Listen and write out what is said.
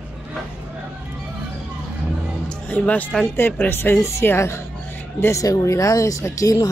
Hay bastante presencia de seguridades aquí. Nos